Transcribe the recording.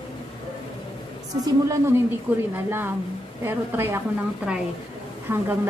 Sa simula nun, hindi ko rin alam. Pero try ako ng try hanggang